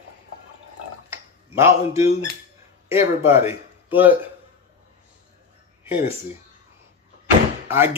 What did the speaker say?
Mountain Dew, everybody but Hennessy. I